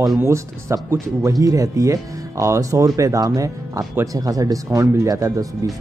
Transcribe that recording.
Almost सब कुछ वही रहती है। और 100 रुपये दाम है, आपको अच्छा खासा डिस्काउंट मिल जाता है 10-20।